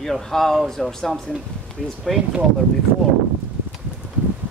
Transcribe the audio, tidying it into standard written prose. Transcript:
Your house or something with paint roller before.